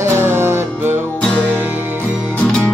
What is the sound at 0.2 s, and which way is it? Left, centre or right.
Music, right.